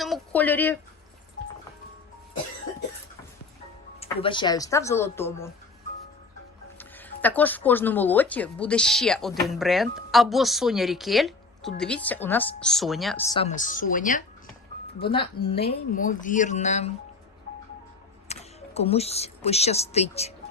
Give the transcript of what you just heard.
Кольорі. Вибачаюсь, та в золотому. Також в кожному лоті буде ще один бренд або Соня Рікель. Тут дивіться, у нас Соня, саме Соня. Вона неймовірна. Комусь пощастить.